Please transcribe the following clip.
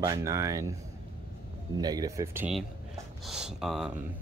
By 9, negative 15.